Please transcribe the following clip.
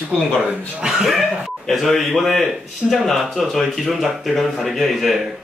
19금 깔아야 됩니다. 예, 저희 이번에 신작 나왔죠. 저희 기존 작들과는 다르게 이제.